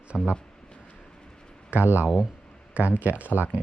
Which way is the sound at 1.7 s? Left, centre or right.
Right.